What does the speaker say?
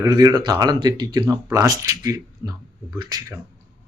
പ്രകൃതിയുടെ താളം തെറ്റിക്കുന്ന പ്ലാസ്റ്റിക് നാം ഉപേക്ഷിക്കണം.